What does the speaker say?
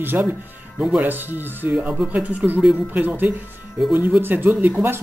Donc voilà, c'est à peu près tout ce que je voulais vous présenter au niveau de cette zone. Les combats sont